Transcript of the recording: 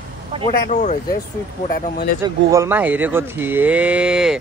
Potato रहेछ है, sweet potato. मैले चाहिँ गुगलमा हेरेको थिएँ।